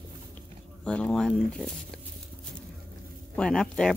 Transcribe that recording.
Little one just went up there.